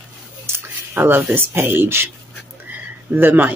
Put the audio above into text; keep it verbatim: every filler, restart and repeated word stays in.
I love this page. The